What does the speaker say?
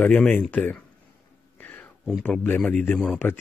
Secondariamente un problema di demonopatia.